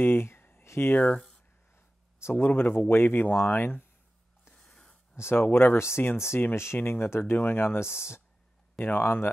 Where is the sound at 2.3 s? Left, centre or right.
Left.